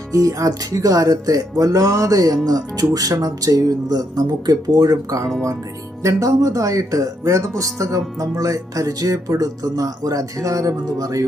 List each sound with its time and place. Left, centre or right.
0.1 s music: right
6.0 s speech: right
7.6 s music: right